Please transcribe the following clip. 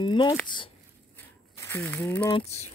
Not.